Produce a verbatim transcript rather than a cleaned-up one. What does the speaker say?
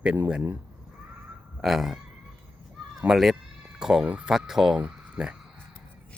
เป็นเหมือน เอเมล็ดของฟักทองนะ